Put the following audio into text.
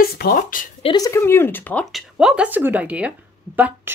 This pot, it is a community pot. Well, that's a good idea. But